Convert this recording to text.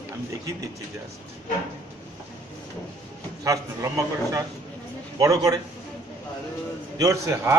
আমি দেখিয়ে দিচ্ছি জাস্ট। শ্বাস লম্বা করে, শ্বাস বড় করে, জোরসে। হা।